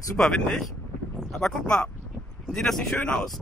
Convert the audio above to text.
Super windig, aber guck mal, sieht das nicht schön aus?